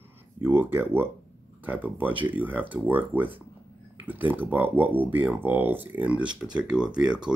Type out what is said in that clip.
You look at what type of budget you have to work with. You think about what will be involved in this particular vehicle.